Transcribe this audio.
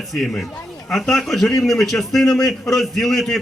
А також рівними частинами розділити.